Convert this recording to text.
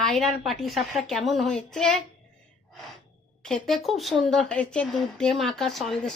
Viral পাটিসাপটা কেমন হয়েছে? খেতে খুব সুন্দর হয়েছে, দুধ দিয়ে মাখা সন্দেশ।